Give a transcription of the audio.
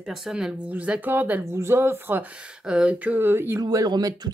Personne, elle vous accorde, elle vous offre, que il ou elle remette tout.